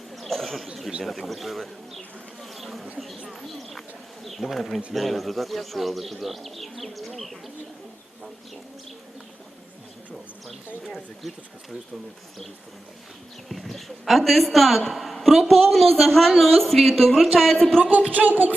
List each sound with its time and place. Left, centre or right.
0.2 s a sound: centre
1.0 s a man's voice: centre
2.4 s bee: centre
3.2 s a man's voice: centre
10.8 s speech: centre
13.5 s a man's voice: centre
18.1 s speech: right